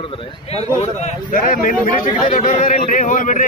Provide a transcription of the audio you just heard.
Sir, minister ದೊಡ್ಡವ್ರದಾರೇನ್ರಿ? Hole ಬಿಡ್ರಿ.